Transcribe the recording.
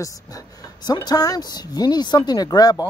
Sometimes you need something to grab